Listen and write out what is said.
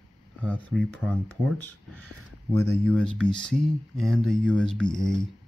Three-prong ports with a USB-C and a USB-A.